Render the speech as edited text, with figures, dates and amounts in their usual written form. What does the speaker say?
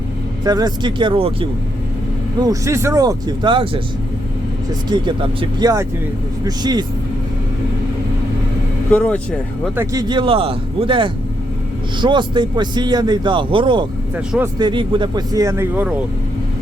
Це вже скільки років? Ну, 6 років, так же ж? Чи скільки там, чи 5, ну 6. Коротше, отакі діла. Буде шостий посіяний, да, горох. Це шостий рік буде посіяний горох.